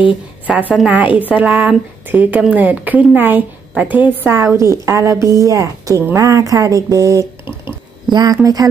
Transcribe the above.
ศาสนาอิสลามถือกำเนิดขึ้นในประเทศซาอุดิอาระเบีย เก่งมากค่ะเด็กๆ ยากไหมคะ?